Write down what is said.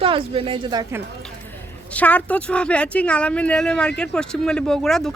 আসবেন। এই যে দেখেন, সার্থ ছোঁয়া ম্যাচিং, আলামিন রেলওয়ে মার্কেট, পশ্চিমগলি, বগুড়া।